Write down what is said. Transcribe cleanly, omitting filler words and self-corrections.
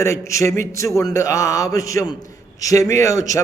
ക്ഷമിച്ചുകൊണ്ട് ആ ആവശ്യം ക്ഷമ.